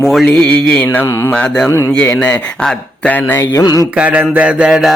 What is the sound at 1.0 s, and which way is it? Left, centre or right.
Mantra, left.